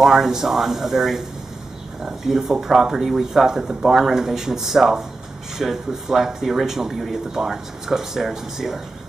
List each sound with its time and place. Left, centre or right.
0.0 s speech: centre